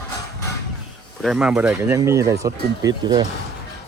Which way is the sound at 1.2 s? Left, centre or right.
Centre.